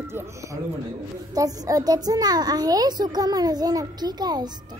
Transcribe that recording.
त्याचं नाव आहे सुख म्हणजे नक्की काय असतं.